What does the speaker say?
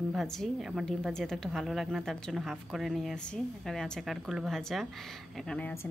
ভাজি, আমার ডিম ভাজি এত একটা ভালো লাগে না, তার জন্য হাফ করে নিয়ে আসি। এখানে আছে কারকুল ভাজা, এখানে আছে।